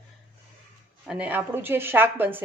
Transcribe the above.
અને આપણું જે શાક બનશે.